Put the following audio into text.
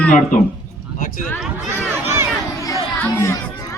నాటుతాం?